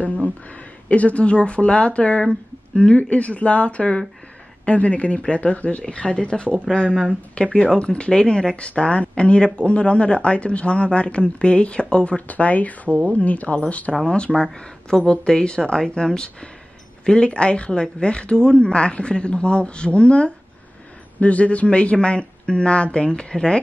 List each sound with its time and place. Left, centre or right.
0.5 s speech: left